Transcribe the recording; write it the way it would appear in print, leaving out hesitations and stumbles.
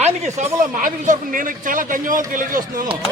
దానికి సభలో మాదిగ తరఫున నేను చాలా ధన్యవాదాలు తెలియజేస్తున్నాను.